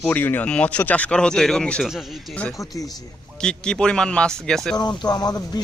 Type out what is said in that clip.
Union মৎস্য চাষ করা হতো এরকম কিছু? অনেক ক্ষতি হয়েছে। কি কি পরিমাণ মাছ গেছে? কারণ তো আমাদের।